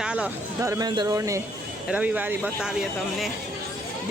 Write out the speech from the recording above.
ચાલો, ધર્મેન્દ્ર રોડની રવિવારી બતાવીએ તમને.